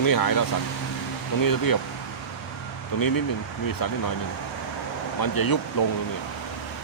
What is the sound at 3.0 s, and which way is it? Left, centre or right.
Speech, left.